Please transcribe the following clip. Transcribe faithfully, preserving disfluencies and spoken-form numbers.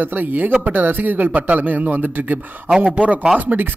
ஏகப்பட்ட ரசிகர்கள் பட்டாலுமே இருந்து வந்துட்டு இருக்கு. அவங்க போடுற காஸ்மெட்டிக்ஸ்.